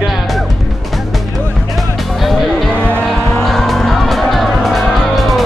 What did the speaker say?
Gas.